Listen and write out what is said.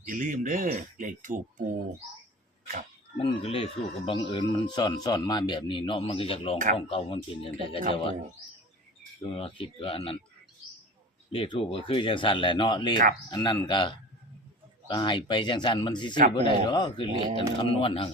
อย่าลืมเด้อเลขธูปปู่ครับ มันก็เลขธูปก็บังเอิญมันซ้อนๆมาแบบนี้เนาะ มันก็อยากลอง ครับ ของเก่ามันเป็นจังได๋ก็จะว่า ครับปู่ คือว่าคิดว่าอันนั้น เลขธูปก็คือจังซั่นแหละเนาะ เลข ครับ อันนั้นก็ให้ไปจังซั่น มันสิซื้อบ่ได้ดอก คือเลขกันคำนวณหั่น